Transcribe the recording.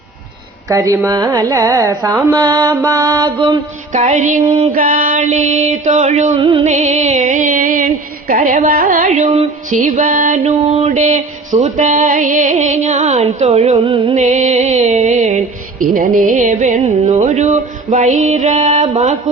കരിമല സമമാകും കരിങ്കാളി തൊഴുന്നേൻ. കരവാഴും ശിവനൂടെ സുതയെ ഞാൻ തൊഴുന്നേൻ. ഇനനേവെന്നൊരു വൈരമകു.